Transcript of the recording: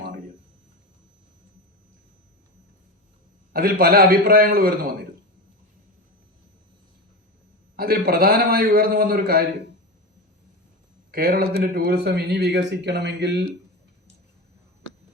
മാറിയത്. അതിൽ പല അഭിപ്രായങ്ങളും ഉയർന്നു വന്നിരുന്നു. അതിൽ പ്രധാനമായി ഉയർന്നു വന്നൊരു കാര്യം, കേരളത്തിന്റെ ടൂറിസം ഇനി വികസിക്കണമെങ്കിൽ